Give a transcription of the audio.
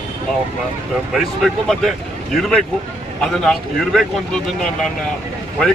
ಬಯಸಬೇಕು ಮತ್ತೆ ಇರಬೇಕು. ಅದನ್ನ ಇರಬೇಕು ಅಂತದನ್ನ ನನ್ನ.